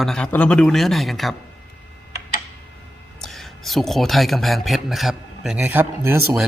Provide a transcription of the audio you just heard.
นะครับ เรามาดูเนื้อในกันครับ สุโขทัยกำแพงเพชรนะครับ เป็นไงครับ เนื้อสวย